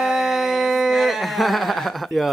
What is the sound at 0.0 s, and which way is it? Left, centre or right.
Howl, centre.